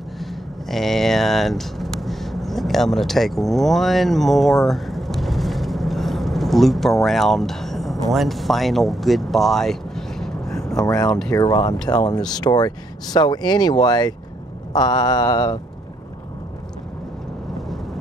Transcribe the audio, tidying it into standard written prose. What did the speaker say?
And I think I'm going to take one more loop around, one final goodbye around here while I'm telling this story. So anyway,